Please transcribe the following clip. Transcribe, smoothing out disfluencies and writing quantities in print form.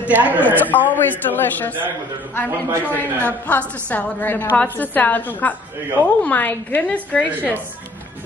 It's always delicious. I'm enjoying the pasta salad right now. The pasta salad from There you go. Oh my goodness gracious.